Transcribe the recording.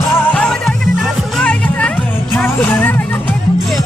ওই যে ওইখানে নাচ শুরু হয়ে গেছে। আর খুদে।